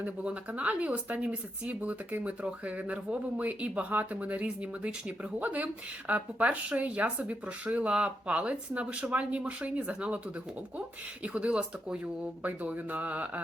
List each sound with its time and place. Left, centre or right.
0.0 s speech: centre